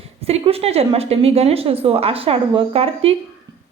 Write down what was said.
Shrikrishna Janmashtami, Ganeshotsav, Ashadh व कार्तिक.